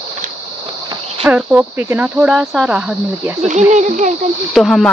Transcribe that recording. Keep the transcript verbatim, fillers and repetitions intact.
और Coke P के ना थोड़ा सा राहत मिल गया सच में। तो हम।